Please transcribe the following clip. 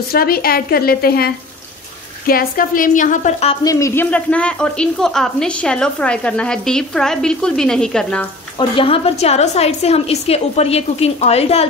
दूसरा भी ऐड कर लेते हैं। गैस का फ्लेम यहाँ पर आपने मीडियम रखना है और इनको आपने शैलो फ्राई करना है, डीप फ्राई बिल्कुल भी नहीं करना। और यहाँ पर चारों साइड से हम इसके ऊपर ये कुकिंग ऑयल डाल।